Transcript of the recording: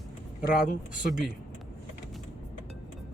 Раду собі.